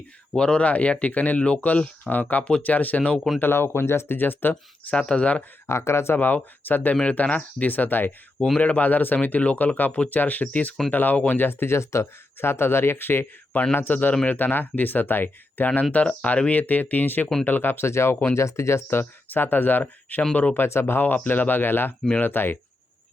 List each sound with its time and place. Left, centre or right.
0.3 s speech: centre
3.4 s speech: left
4.2 s speech: left
5.1 s speech: left
5.6 s speech: left
6.1 s speech: left
6.9 s speech: left
8.5 s speech: left
11.4 s speech: left
18.3 s speech: left
20.6 s speech: left